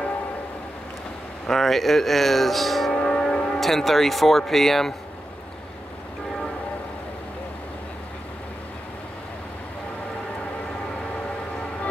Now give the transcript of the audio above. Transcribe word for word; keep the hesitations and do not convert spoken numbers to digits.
Alright, it is ten thirty-four p m